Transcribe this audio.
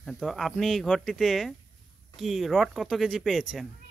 তো আপনি এই ঘরটিতে কি রড কত কেজি পেয়েছেন?